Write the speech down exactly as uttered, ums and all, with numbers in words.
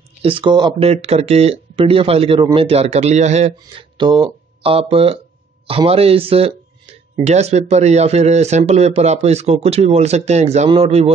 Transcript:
इसको अपडेट करके P D F file के रूप में तैयार कर लिया है। तो आप हमारे इस गैस पेपर या फिर सैम्पल पेपर, आप इसको कुछ भी बोल सकते हैं, एग्जाम नोट भी बोल।